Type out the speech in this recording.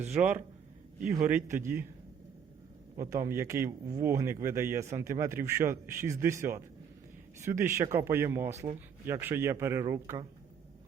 Жар і горить тоді, отам який вогник видає, сантиметрів 60. Сюди ще капає масло, якщо є переробка.